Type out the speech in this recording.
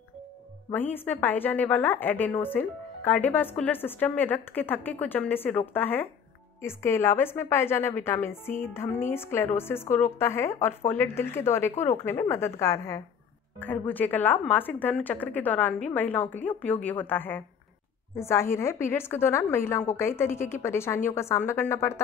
वहीं इसमें पाए जाने वाला adenosine cardiovascular system में रक्त के थक्के को जमने से रोकता है। इसके अलावा इसमें पाया जाना विटामिन सी धमनी स्क्लेरोसिस को रोकता है और फोलेट दिल के दौरे को रोकने में मददगार है। खरबूजे का लाभ मासिक धर्म चक्र के दौरान भी महिलाओं के लिए उपयोगी होता है। जाहिर है पीरियड्स के दौरान महिलाओं को कई तरीके की परेशानियों का सामना करना पड़ता।